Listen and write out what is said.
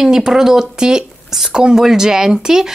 Quindi prodotti sconvolgenti.